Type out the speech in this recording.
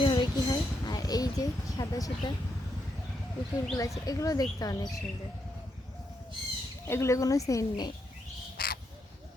হবে কি হয়। আর এই যে সাদা সাদা ফুলগুলো আছে, এগুলো দেখতে অনেক সুন্দর। এগুলো কোনো সেন্ট নেই।